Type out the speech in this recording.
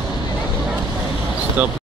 Stop.